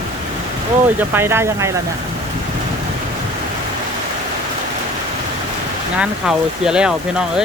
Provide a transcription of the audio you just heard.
โอ้ย จะไปได้ยังไงล่ะเนี่ย งานเข้าเสียแล้วพี่น้องเอ้ย